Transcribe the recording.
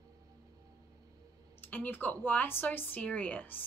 And you've got why so serious?